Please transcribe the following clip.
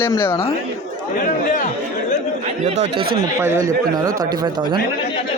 ఏం లేవనా? జత వచ్చేసి 35,000 చెప్తున్నారు, 35,000.